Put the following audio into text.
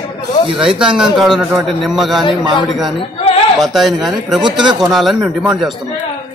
ఈ రైతాంగం కాడున్నటువంటి నిమ్మ కానీ, మామిడి కానీ, బత్తాయిని కానీ ప్రభుత్వమే కొనాలని మేము డిమాండ్ చేస్తున్నాం.